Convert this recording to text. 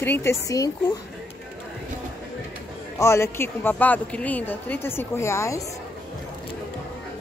35. Olha aqui com babado, que linda. R$ 35.